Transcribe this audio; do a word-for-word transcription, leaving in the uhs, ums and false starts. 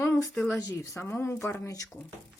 Стелажі, в самому парничку.